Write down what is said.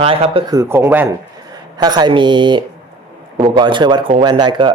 ท้ายครับก็คือโค้งแว่น ถ้าใครมี อุปกรณ์ช่วยวัดโค้งแว่นได้ก็